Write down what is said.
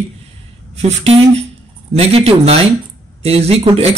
15 negative 9 is equal to x.